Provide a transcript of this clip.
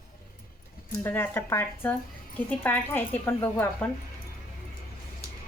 बघा, आता पाठचं किती पाठ आहे ते पण बघू आपण.